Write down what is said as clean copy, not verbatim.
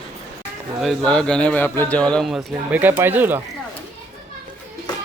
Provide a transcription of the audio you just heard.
बघा गण्या भाई आपल्या जेवायला बसले. भाई, काय पाहिजे तुला?